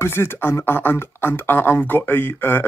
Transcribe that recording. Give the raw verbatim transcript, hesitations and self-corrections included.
And and and and we've got a uh,